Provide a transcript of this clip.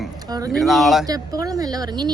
പിന്നെ നാളെ നല്ല ഉറങ്ങി.